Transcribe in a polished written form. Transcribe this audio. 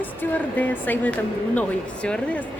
Стюардеса, і вони там много їх стюардес.